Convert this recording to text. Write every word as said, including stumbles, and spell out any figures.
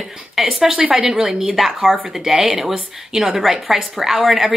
Especially if I didn't really need that car for the day and it was, you know, the right price per hour and everything.